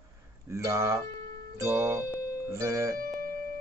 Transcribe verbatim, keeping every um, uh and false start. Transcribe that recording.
La, Do, Re.